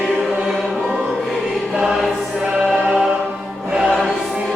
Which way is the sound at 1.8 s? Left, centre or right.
Centre.